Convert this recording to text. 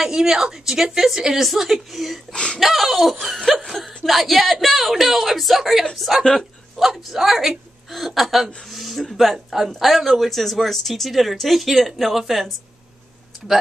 Email? Did you get this? And it's like, no, not yet. No, no, I'm sorry. I'm sorry. I'm sorry. But I don't know which is worse, teaching it or taking it. No offense. But.